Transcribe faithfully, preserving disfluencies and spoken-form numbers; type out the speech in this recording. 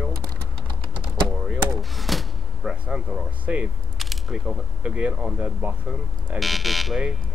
Tutorial. Press enter or save. Click again on that button, exit replay.